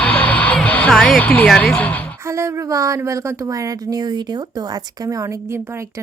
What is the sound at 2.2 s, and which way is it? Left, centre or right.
A woman's voice, right.